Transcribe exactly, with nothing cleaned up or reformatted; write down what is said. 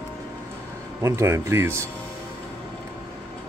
One time, please.